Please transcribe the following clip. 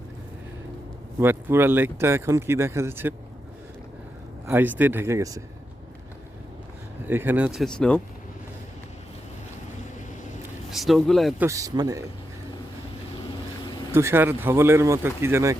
But পুরা লেকটা এখন কি দেখা যাচ্ছে, আইস দিয়ে ঢেকে গেছে। এখানে হচ্ছে স্নোগুলো এত মানে তুষার ধবলের মতো কি যেন।